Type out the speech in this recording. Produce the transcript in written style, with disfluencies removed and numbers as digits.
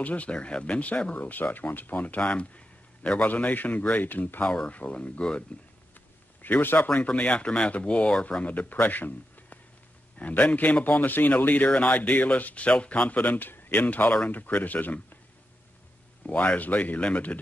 Us there have been several such. Once upon a time, there was a nation great and powerful and good. She was suffering from the aftermath of war, from a depression. And then came upon the scene a leader, an idealist, self-confident, intolerant of criticism. Wisely, he limited